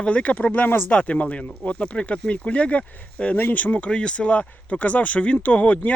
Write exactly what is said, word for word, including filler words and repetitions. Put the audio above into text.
Велика проблема здати малину. От, наприклад, мій колега е, на іншому краю села, то казав, що він того дня.